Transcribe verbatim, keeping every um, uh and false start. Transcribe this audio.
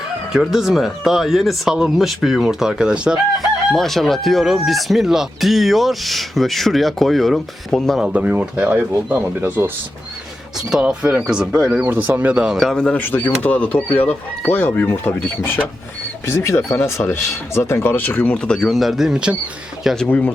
Gördünüz mü? Daha yeni salınmış bir yumurta arkadaşlar. Maşallah diyorum. Bismillah diyor ve şuraya koyuyorum. Bundan aldım yumurtayı. Ayıp oldu ama biraz olsun. Sultan aferin kızım. Böyle yumurta salmaya devam et. Devam edelim, şuradaki yumurtaları da toplayalım. Bayağı bir yumurta birikmiş ya. Bizimki de fena salir. Zaten karışık yumurta da gönderdiğim için. Gerçi bu yumurta